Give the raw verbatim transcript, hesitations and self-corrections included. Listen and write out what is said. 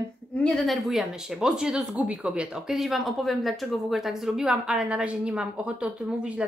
Nie denerwujemy się, bo się to zgubi, kobieto. Kiedyś Wam opowiem, dlaczego w ogóle tak zrobiłam, ale na razie nie mam ochoty o tym mówić,